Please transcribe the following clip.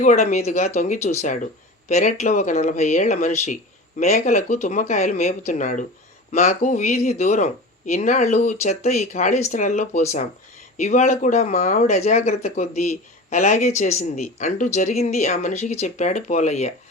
గోడ మీదుగా తొంగి చూశాడు. పెరట్లో ఒక 40 ఏళ్ల మనిషి మేకలకు తుమ్మకాయలు మేపుతున్నాడు. మాకు వీధి దూరం. ఇన్నాళ్ళు చెత్త ఈ ఖాళీ స్థలంలో పోశాం. ఇవాళ కూడా మా ఆవిడ అజాగ్రత్త కొద్దీ అలాగే చేసింది అంటూ జరిగింది ఆ మనిషికి చెప్పాడు పోలయ్య.